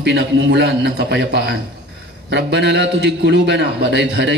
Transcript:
Pinagmumulan ng kapayapaan. Rabbana la tuzigh qulubana ba'da idh.